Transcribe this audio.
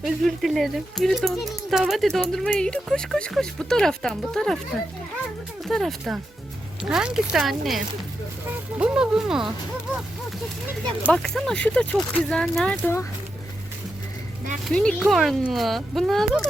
Özür dilerim. Yürü tamam hadi dondurmaya yürü, koş koş koş. Bu taraftan, bu taraftan. Bu taraftan. Hangisi anne? Bu mu, bu mu? Bu kesinlikle. Baksana şu da çok güzel. Nerede o? Unicornlu. Bunu alalım.